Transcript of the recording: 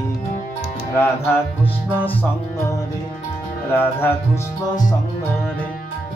ରାଧା କୃଷ୍ଣ ସଙ୍ଗରେ, ରାଧା କୃଷ୍ଣ ସଙ୍ଗରେ।